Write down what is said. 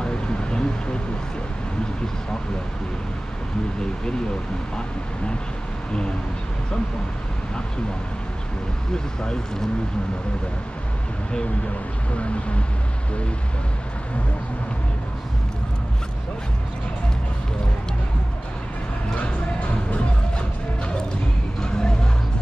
To demonstrate this skill. I use a piece of software that I created, and here's a video of my botnet in action. And at some point, not too long after this rule, it was decided for one reason or another that, you know, hey, we got all these programs and everything is great, but we also want to be able to sell some stuff. So let's convert that into.